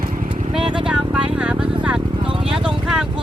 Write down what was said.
แม่ก็จะเอาไปหาปศุสัตว์ตรงเนี้ยตรงข้าง